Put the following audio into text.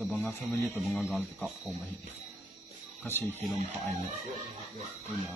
Tabanga family tabanga gal kikap khom ahi. Kasei khel um kha ahile. Tunia.